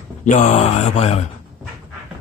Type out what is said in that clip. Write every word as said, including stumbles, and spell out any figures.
야, 봐요.